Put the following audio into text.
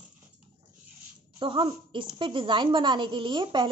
तो हम इस पे डिज़ाइन बनाने के लिए पहले